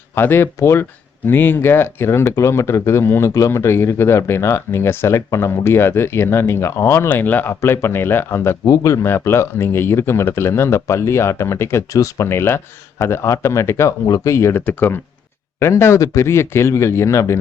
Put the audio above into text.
அதே போல் நீங்கள் 2 கிலோமீட்டர் இருக்குது, 3 கிலோமீட்டர் இருக்குது அப்படின்னா நீங்கள் செலக்ட் பண்ண முடியாது. ஏன்னா நீங்கள் ஆன்லைனில் அப்ளை பண்ணையில் அந்த கூகுள் மேப்பில் நீங்கள் இருக்கும் இடத்துலேருந்து அந்த பள்ளியை ஆட்டோமேட்டிக்காக சூஸ் பண்ணையில் அது ஆட்டோமேட்டிக்காக உங்களுக்கு எடுத்துக்கும். ரெண்டாவது பெரிய கேள்விகள் என்ன அப்படின்னா,